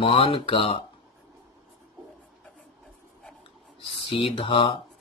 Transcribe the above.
मान का सीधा।